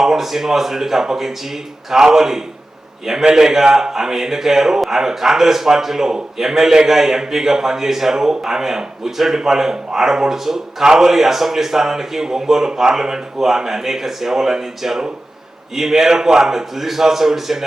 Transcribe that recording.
మాగుంట శ్రీనివాసరెడ్డికి అప్పగించి కావలి ఎమ్మెల్యేగా ఆమె ఎన్నికయ్యారు. ఆమె కాంగ్రెస్ పార్టీలో ఎమ్మెల్యేగా, ఎంపీగా పనిచేశారు. ఆమె బుచ్చిరెడ్డిపాళెం ఆడపడుచు. కావలి అసెంబ్లీ స్థానానికి, ఒంగోలు పార్లమెంటుకు ఆమె అనేక సేవలు అందించారు. ఈ మేరకు ఆమె తుది శ్వాస విడిచిన.